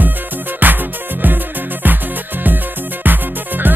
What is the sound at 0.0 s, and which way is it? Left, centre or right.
Music, right.